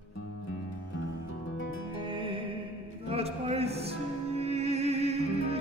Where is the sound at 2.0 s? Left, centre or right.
Centre.